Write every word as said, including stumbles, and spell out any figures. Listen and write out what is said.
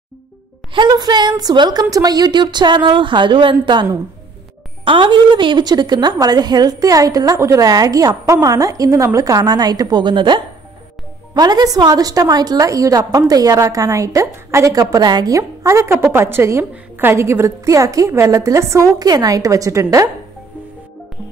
Hello friends, welcome to my YouTube channel Haru and Thanu. ആവിയിൽ വേവിച്ചെടുക്കുന്ന വളരെ healthy ആയിട്ടുള്ള ഒരു റാഗി അപ്പമാണ് ഇന്ന് നമ്മൾ കാണാനായിട്ട് പോകുന്നത്. വളരെ സ്വാദിഷ്ടമായിട്ടുള്ള ഈ ഒരു അപ്പം തയ്യാറാക്കാനായിട്ട് അര കപ്പ് റാഗിയും അര കപ്പ് പച്ചരിയും കഴുകി വൃത്തിയാക്കി വെള്ളത്തിൽ സോക്ക് ചെയ്യാനായിട്ട് വെച്ചിട്ടുണ്ട്.